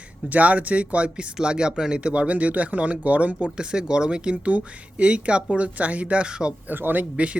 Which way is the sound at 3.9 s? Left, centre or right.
Right.